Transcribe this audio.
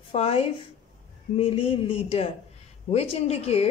5 milliliter, which indicates.